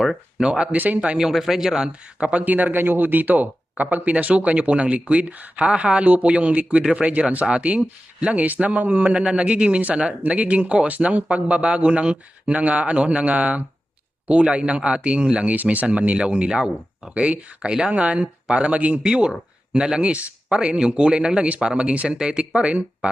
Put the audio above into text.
No? At the same time, yung refrigerant, kapag kinarga nyo ho dito, kapag pinasukan nyo po ng liquid, hahalo po yung liquid refrigerant sa ating langis na nagiging minsan na, nagiging cause ng pagbabago ng kulay ng ating langis, minsan manilaw-nilaw. Okay? Kailangan para maging pure na langis pa rin, yung kulay ng langis para maging synthetic pa rin, para